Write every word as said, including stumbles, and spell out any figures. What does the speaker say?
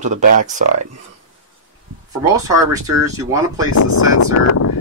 To the back side. For most harvesters, you want to place the sensor